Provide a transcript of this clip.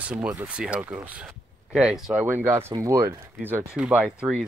Some wood, let's see how it goes. Okay, so I went and got some wood. These are 2x3s.